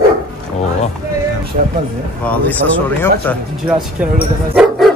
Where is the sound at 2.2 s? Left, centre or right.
Centre.